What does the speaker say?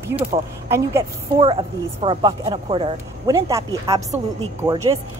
Beautiful. And you get 4 of these for $1.25. Wouldn't that be absolutely gorgeous?